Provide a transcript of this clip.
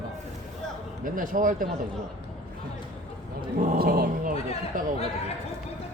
맨날 샤워할 때마다 울어. 샤워하면. 하면서 코 따가워가지고.